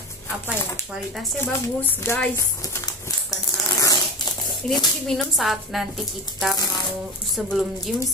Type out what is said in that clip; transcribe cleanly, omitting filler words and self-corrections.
Apa ya, kualitasnya bagus guys, bukan salah. Ini tuh diminum saat nanti kita mau sebelum gym.